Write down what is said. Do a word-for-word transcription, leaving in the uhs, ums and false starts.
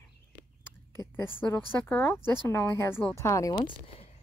Get this little sucker off. This one only has little tiny ones.